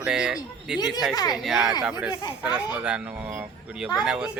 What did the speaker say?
આપણે દીદી થાય છે ને આ તો આપણે સરસ મજાનો વિડીયો બનાવ્યો છે.